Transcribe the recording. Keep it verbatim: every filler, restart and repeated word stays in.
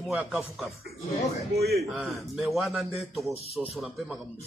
Ya kafukafu. Ah, mais wana nde tokososola mpe makambo.